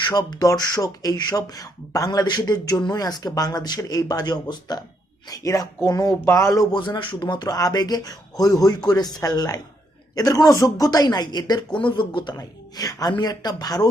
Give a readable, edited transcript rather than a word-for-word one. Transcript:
সব দর্শক, এইসব বাংলাদেশিদের জন্যই আজকে বাংলাদেশের এই বাজে অবস্থা। এরা কোনো বালও বোঝে না, শুধুমাত্র আবেগে হৈ হৈ করে স্যাল্লায়। এদের কোনো যোগ্যতাই নাই, এদের কোনো যোগ্যতা নাই। আমি একটা ভারত।